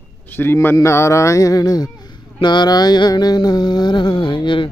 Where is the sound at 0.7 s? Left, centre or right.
Left.